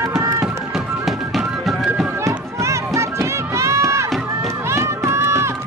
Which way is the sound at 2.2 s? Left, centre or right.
Right.